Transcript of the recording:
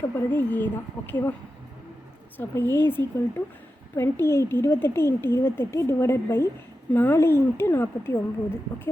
போகிறது ஏ தான், ஓகேவா? ஸோ அப்போ A is equal to 28, 28 into 28 divided by 4 into 49, okay.